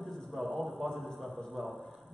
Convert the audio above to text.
As well, all the positive stuff as well.